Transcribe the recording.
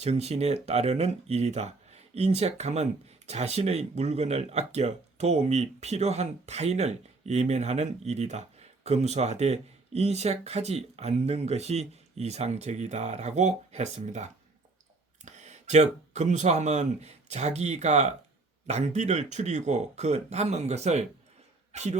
정신에 따르는 일이다. 인색함은 자신의 물건을 아껴 도움이 필요한 타인을 외면하는 일이다. 검소하되 인색하지 않는 것이 이상적이다라고 했습니다. 즉 검소함은 자기가 낭비를 줄이고 그 남은 것을 필요